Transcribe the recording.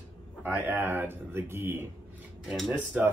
I add the ghee. And this stuff